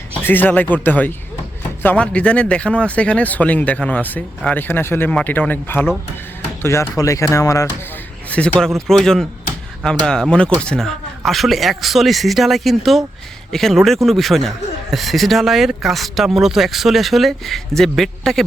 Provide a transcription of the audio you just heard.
CC ঢালাই করতে হয়। তো আমার ডিজাইনে দেখানো আছে, এখানে সলিং দেখানো আছে। আর এখানে আসলে মাটিটা অনেক ভালো, তো যার ফলে এখানে আমার আর সিসি করার কোনো প্রয়োজন আমরা মনে করছি না। আসলে অ্যাকচুয়ালি সিসি ঢালাই কিন্তু এখানে লোডের কোনো বিষয় না। সিসি ঢালাইয়ের কাজটা মূলত অ্যাকচুয়ালি আসলে যে বেডটাকে